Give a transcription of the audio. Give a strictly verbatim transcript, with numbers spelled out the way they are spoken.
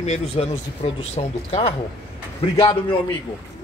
Primeiros anos de produção do carro. Obrigado, meu amigo.